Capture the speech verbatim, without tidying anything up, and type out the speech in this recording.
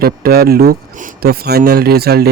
একটা লুক। তো final result.